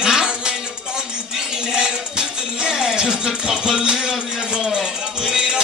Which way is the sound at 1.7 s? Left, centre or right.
Right.